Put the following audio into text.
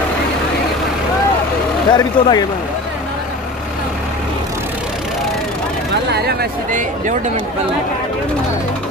पैर भी 14 के मैं। 1.5 मिनट पहले।